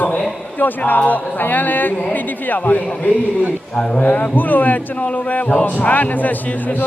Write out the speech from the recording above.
ပျော်ရွှင်တာပေါ့။အရမ်းလဲပီတိဖြစ်ရပါတယ်ဟုတ်အခုလိုပဲကျွန်တော်လိုပဲပေါ့928ရွှေ